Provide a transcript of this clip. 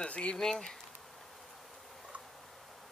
This evening.